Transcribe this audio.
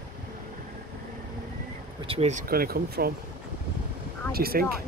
Which way is it going to come from? Do you think?